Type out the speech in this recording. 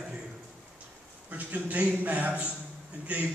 Which contained maps and gave